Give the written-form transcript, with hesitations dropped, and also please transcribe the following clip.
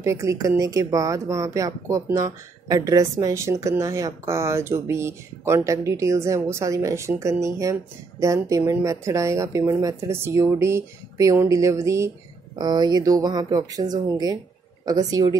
पे क्लिक करने के बाद वहाँ पे आपको अपना एड्रेस मेंशन करना है, आपका जो भी कॉन्टैक्ट डिटेल्स हैं वो सारी मेंशन करनी है। Then payment method आएगा, payment method COD, pay on delivery, ये दो वहाँ पे ऑप्शंस होंगे। अगर COD।